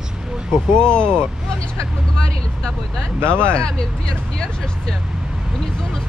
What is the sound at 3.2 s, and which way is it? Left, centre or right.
Speech, right.